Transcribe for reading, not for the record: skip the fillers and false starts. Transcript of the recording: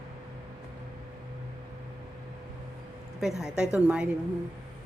ไปถ่ายใต้ต้นไม้ดีมั้ง